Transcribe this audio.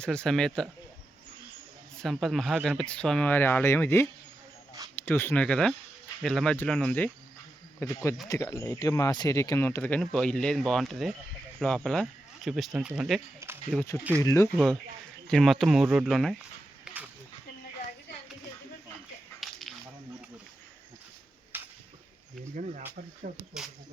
సమేత సంపత్ మహాగణపతి స్వామి వారి ఆలయం ఇది. చూస్తున్నారు కదా, ఇళ్ళ మధ్యలోనే ఉంది. కొద్దిగా లైట్గా మాస్ ఏరియా కింద ఉంటుంది కానీ ఇల్లు బాగుంటుంది. లోపల చూపిస్తాను చూడండి. ఇది చుట్టూ ఇల్లు, దీని మొత్తం 3 రోడ్లు ఉన్నాయి.